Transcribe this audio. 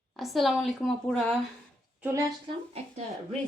আসসালামু আলাইকুম আপুরা, চলে আসলাম একটা।